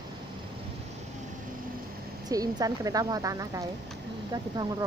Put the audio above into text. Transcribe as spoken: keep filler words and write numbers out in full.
Si Insan kereta bawah tanah kae. Itu dibangun.